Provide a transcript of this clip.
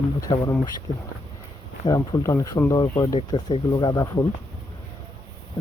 বোঝা বড় মুশকিল। এরম ফুলটা অনেক সুন্দর করে দেখতেছে, এগুলো গাঁদা ফুল।